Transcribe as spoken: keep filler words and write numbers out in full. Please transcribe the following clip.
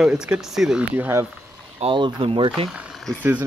So it's good to see that you do have all of them working. This is an